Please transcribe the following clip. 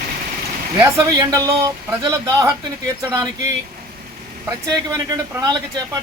వేసవి ఎండల్లో ప్రజల దాహర్తిని తీర్చడానికి ప్రత్యేకమైనటువంటి ప్రణాళిక చేపట్టి.